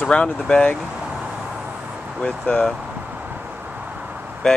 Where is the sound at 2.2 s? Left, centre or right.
Centre.